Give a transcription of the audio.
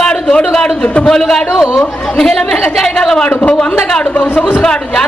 జోడుగాడు జుట్టుపోలుగాడు నీలమేఘ చేయగలవాడు బహు అందగాడు బహు సొగసుగాడు.